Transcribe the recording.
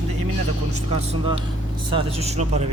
Şimdi Emin'le de konuştuk aslında, sadece şuna para.